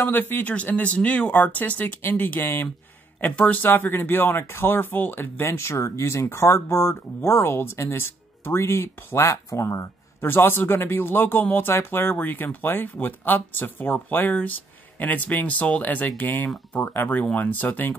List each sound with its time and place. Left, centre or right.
0.0 s speech: left
5.8 s speech: left
10.2 s speech: left